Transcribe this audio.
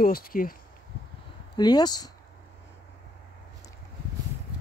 Лес.